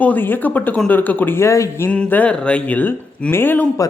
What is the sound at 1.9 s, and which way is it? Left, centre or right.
Speech, centre.